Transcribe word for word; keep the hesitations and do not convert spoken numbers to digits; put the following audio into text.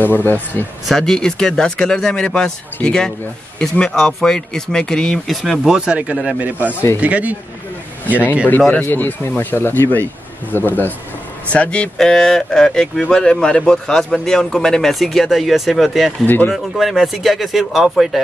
जबरदस्त जी। सर जी इसके दस कलर्स हैं मेरे पास, ठीक है। इसमें ऑफ वाइट, इसमें क्रीम, इसमें बहुत सारे कलर है मेरे पास, ठीक है जी। ये देखिए लॉरेंस जी इसमें माशाल्लाह जी भाई, जबरदस्त। सर जी एक व्यूवर हमारे बहुत खास बंदे हैं, उनको मैंने मैसेज किया था, यूएसए में होते हैं, और उनको मैंने मैसेज किया कि सिर्फ ऑफ वाइट है।